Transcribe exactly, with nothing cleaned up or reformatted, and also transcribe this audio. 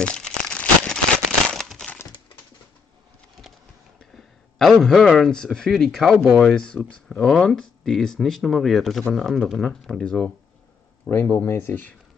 Allen Hurns für die Cowboys. Ups. Und die ist nicht nummeriert. Das ist aber eine andere, ne? Weil die so Rainbow-mäßig.